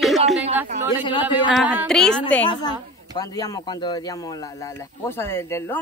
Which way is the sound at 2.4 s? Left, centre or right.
Centre.